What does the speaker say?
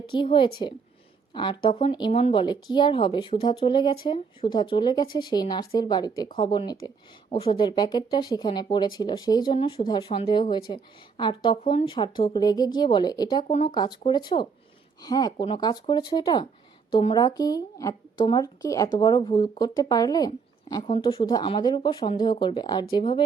কি হয়েছে? আর তখন ইমন বলে, কি আর হবে, সুধা চলে গেছে। সুধা চলে গেছে সেই নার্সের বাড়িতে খবর নিতে। ওষুধের প্যাকেটটা সেখানে পড়েছিল, সেই জন্য সুধার সন্দেহ হয়েছে। আর তখন সার্থক রেগে গিয়ে বলে, এটা কোনো কাজ করেছো? হ্যাঁ, কোনো কাজ করেছো এটা? তোমার কি এত বড় ভুল করতে পারলে? এখন তো সুধা আমাদের উপর সন্দেহ করবে। আর যেভাবে